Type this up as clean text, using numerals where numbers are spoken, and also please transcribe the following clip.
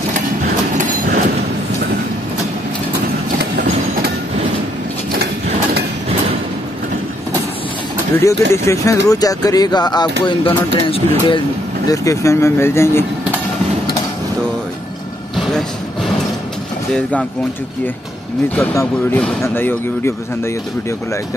Video की description ज़रूर check करिएगा, आपको इन दोनों ट्रेन की डिटेल डिस्क्रिप्शन में मिल जाएंगी। तो यस, तेज़गाम पहुंच चुकी है। उम्मीद करता हूँ आपको वीडियो पसंद आई होगी। वीडियो पसंद आई है तो वीडियो को लाइक।